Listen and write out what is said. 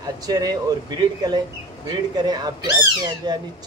अच्छे रहें और ब्रीड करें, आपके अच्छे अंडे यानी।